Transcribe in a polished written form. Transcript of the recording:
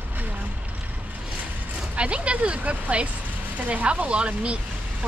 Yeah. I think this is a good place because they have a lot of meat.